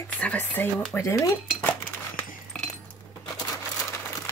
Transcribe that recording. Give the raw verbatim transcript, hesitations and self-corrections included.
Let's have a see what we're doing.